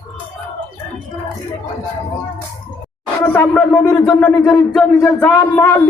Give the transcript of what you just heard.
আমরা নবীর জন্য নিজের ইজ্জত, নিজের জান মাল।